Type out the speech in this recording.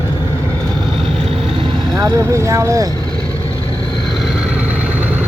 ยาวเลยพี่ยาวเลย